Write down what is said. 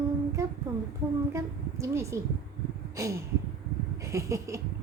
ครับผมภูมิครับยิ้มหน่อยสิ